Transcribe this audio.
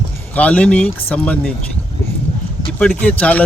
కాలనీకి సంబంధించి ఇప్పటికే చాలా